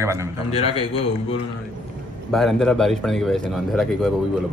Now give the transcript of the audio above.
बाद में मिलता हूँ। अंधेरा कहीं को वो भी बोलो ना। बाहर अंधेरा बारिश पड़ने की वजह से ना अंधेरा कहीं को वो भी बोलो।